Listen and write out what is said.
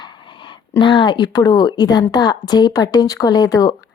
నా ఇప్పుడు ఇదంతా జై పట్టించుకోలేదు.